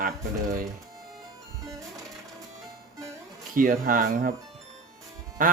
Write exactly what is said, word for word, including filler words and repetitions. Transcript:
อัดไปเลย เคลียร์ทางครับ